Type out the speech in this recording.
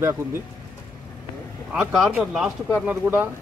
Back ఉంది. ఆ corner, last corner కూడా.